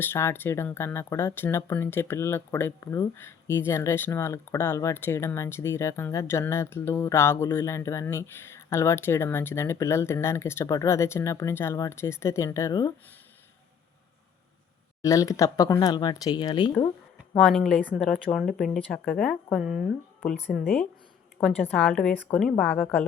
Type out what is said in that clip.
Start చేయడం కన్నా కూడా చిన్నప్పటి నుంచే పిల్లలకు కూడా ఇప్పుడు ఈ జనరేషన్ వాళ్ళకి కూడా అలవాటు చేయడం మంచిది. ఈ రకంగా జొన్నలు, రాగులు ఇలాంటివన్నీ అలవాటు చేయడం మంచిదండి. పిల్లలు తినడానికి ఇష్టపడరు. అదే చిన్నప్పటి నుంచి అలవాటు చేస్తే తింటారు. పిల్లలకి తప్పకుండా అలవాటు చేయాలి. మార్నింగ్ లేచిన తర్వాత చూడండి, పిండి చక్కగా కొంచెం పులిసింది. కొంచెం సాల్ట్ వేసుకొని బాగా.